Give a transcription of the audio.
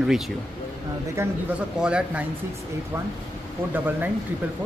Reach you? They can give us a call at 9681499444.